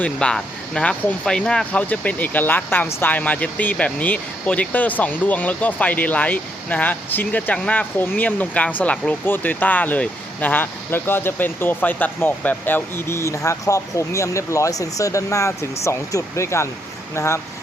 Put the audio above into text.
0,000 บาทนะฮะโคมไฟหน้าเขาจะเป็นเอกลักษณ์ตามสไตล์มาเจตตี้แบบนี้โปรเจคเตอร์ 2 ดวงแล้วก็ไฟ daylight นะฮะชิ้นกระจังหน้าโครเมียมตรงกลางสลักโลโก้โตโยต้าเลยนะฮะแล้วก็จะเป็นตัวไฟตัดหมอกแบบ LED นะฮะครอบโครเมียมเรียบร้อยเซ็นเซอร์ด้านหน้าถึง 2 จุดด้วยกันนะครับ